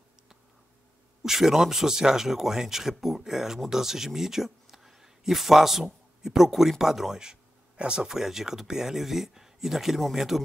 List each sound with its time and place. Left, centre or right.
1.2 s speech: centre
7.7 s speech: right
8.1 s speech: centre